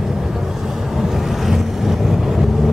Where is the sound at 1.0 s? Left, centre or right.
Centre.